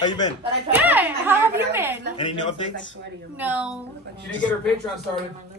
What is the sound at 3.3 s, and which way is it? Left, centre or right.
Speech, centre.